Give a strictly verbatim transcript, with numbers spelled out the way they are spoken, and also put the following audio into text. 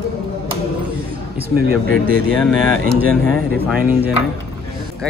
इसमें भी अपडेट दे दिया, नया इंजन है, रिफाइन इंजन है।